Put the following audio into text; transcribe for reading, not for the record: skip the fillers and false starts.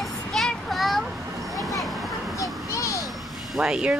Scarecrow, like a pumpkin thing. What? You're